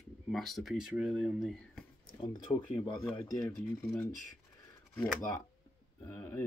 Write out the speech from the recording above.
Masterpiece, really, on the talking about the idea of the Übermensch, what that.